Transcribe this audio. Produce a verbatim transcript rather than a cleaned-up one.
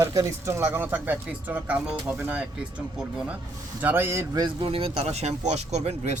Stone লাগানো থাকবে, একটা স্টোন কালো হবে না, একটা স্টোন পড়বেও না। যারা এই ড্রেসগুলো নেবেন তারা শ্যাম্পু ওয়াশ করবেন, ড্রেস।